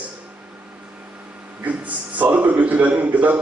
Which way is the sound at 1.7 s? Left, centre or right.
Right.